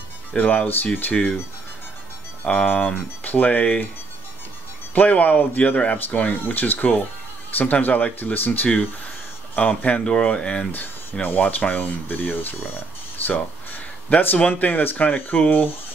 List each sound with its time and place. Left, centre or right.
0.3 s speech: left
2.4 s speech: left
4.9 s speech: left
9.6 s speech: left
10.7 s speech: left
13.2 s a sound: left
14.0 s speech: left